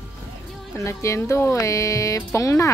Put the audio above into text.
Nó chén tôi bóng nào.